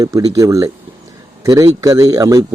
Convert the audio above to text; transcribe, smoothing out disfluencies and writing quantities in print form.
பிடிக்கவில்லை. திரைக்கதை அமைப்பு.